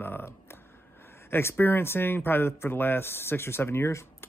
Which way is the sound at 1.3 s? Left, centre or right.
Left.